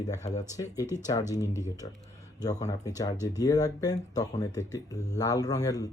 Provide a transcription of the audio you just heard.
দেখা যাচ্ছে, এটি চার্জিং ইন্ডিকেটর। যখন আপনি চার্জে দিয়ে রাখবেন তখন এতে একটি লাল রঙের